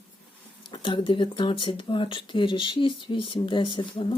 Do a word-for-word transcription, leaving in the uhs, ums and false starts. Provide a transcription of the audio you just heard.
Так, дев'ятнадцять, два, чотири, шість, вісім, десять, дванадцять.